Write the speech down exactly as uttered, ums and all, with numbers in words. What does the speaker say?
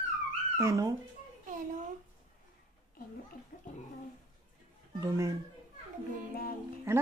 N O N O N O domain, है ना।